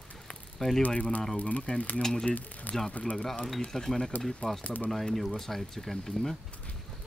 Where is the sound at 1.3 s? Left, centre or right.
Left.